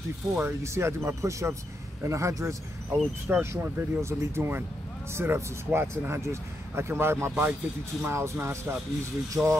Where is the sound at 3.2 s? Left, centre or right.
Right.